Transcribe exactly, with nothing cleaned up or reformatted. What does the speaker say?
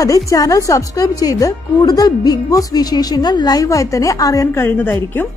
Channel subscribe ചെയ്ത് കൂടുതൽ big boss വിശേഷങ്ങൾ ലൈവായി തന്നെ അറിയാൻ കഴിയുന്നതായിരിക്കും.